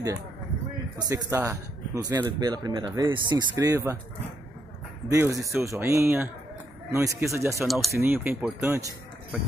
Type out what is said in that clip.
Você que está nos vendo pela primeira vez, se inscreva, dê o seu joinha, não esqueça de acionar o sininho, que é importante para que